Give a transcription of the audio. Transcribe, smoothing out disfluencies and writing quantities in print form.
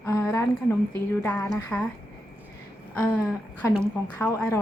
ร้านขนมศรีสุดานะคะ ขนมของเขาอร่อย